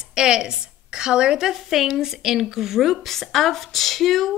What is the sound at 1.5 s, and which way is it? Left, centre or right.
A woman's voice, centre.